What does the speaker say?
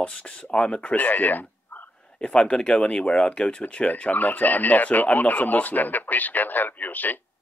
Mosques. I'm a Christian. Yeah. If I'm going to go anywhere, I'd go to a church. I'm not a Muslim. Then the priest can help you, see?